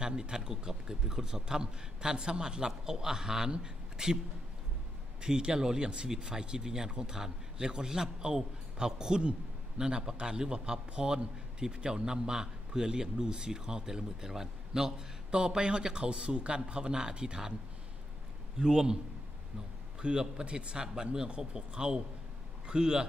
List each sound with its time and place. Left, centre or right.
0.0 s a man's voice: centre
5.2 s a man's voice: centre
18.6 s a man's voice: centre
20.0 s a man's voice: centre